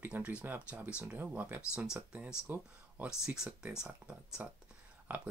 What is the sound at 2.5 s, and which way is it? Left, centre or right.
Speech, right.